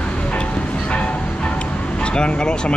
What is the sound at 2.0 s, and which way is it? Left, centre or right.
Speech, left.